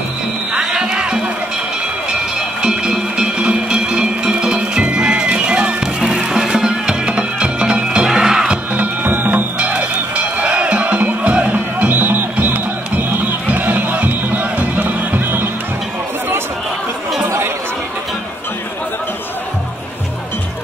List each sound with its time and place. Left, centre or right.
0.5 s music: centre
2.6 s music: centre
8.5 s music: right
9.6 s music: right